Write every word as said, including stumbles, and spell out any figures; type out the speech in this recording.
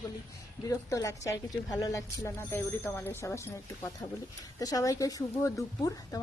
বলি বিরক্ত লাগছে, আর কিছু ভালো লাগছিল না, তাই বলি তোমাদের সবার সঙ্গে একটু কথা বলি। তো সবাইকে শুভ দুপুর।